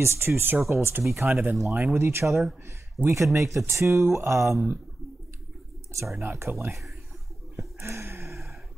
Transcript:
Two circles to be kind of in line with each other. We could make the two, sorry, not collinear.